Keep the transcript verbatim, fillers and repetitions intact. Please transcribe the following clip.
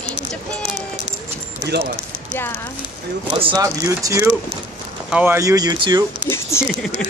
In Japan. Vlog ah? Yeah. What's up, YouTube? How are you, YouTube?